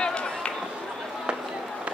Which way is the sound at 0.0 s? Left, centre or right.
Left.